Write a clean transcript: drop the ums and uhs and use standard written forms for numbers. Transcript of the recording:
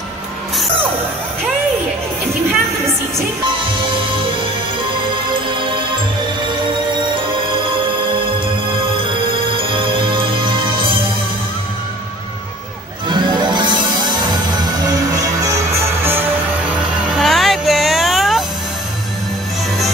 Oh, hey! If you happen to see Tinker. Hi, Belle.